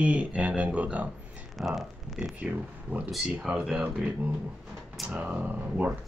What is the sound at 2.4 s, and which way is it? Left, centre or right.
Speech, centre.